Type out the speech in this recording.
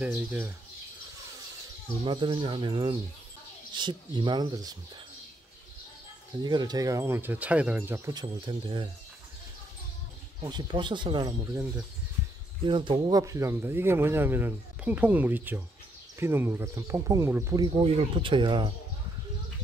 이게 얼마 들었냐 하면은 12만원 들었습니다. 이거를 제가 오늘 제 차에다가 이제 붙여 볼 텐데, 혹시 보셨을라나 모르겠는데 이런 도구가 필요합니다. 이게 뭐냐면은 퐁퐁물 있죠. 비누물 같은 퐁퐁물을 뿌리고 이걸 붙여야.